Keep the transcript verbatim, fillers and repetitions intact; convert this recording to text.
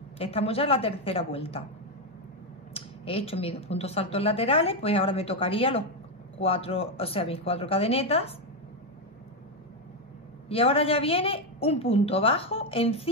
Estamos ya en la tercera vuelta. He hecho mis dos puntos altos laterales, pues ahora me tocaría los cuatro, o sea, mis cuatro cadenetas. Y ahora ya viene un punto bajo encima.